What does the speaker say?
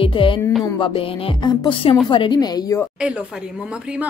Non va bene, possiamo fare di meglio e lo faremo, ma prima